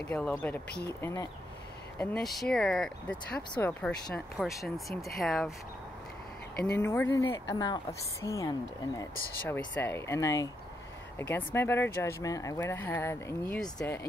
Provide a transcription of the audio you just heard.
Get a little bit of peat in it. And this year, the topsoil portion seemed to have an inordinate amount of sand in it, shall we say. And I, against my better judgment, I went ahead and used it. And